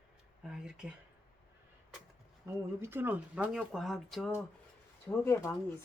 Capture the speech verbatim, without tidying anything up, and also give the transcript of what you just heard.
아, 이렇게. 오, 요 밑에는 망이 없고, 아, 저, 저게 망이 있어.